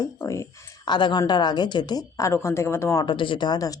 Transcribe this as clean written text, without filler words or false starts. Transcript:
ওই আধা ঘন্টার আগে যেতে, আর ওখান থেকে আবার তোমার অটোতে যেতে হয় 10।